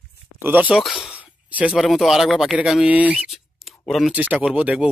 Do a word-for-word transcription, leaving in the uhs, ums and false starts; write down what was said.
তো দর্শক, শেষবারের মতো আর একবার পাখিটাকে আমি ওড়ানোর চেষ্টা করব, দেখবো।